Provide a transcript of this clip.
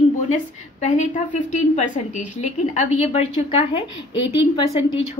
bonus पहले था 15%, लेकिन अब ये बढ़ चुका है 18%